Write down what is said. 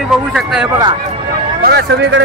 बघू शकता, हे बघा बघा सगळीकडे.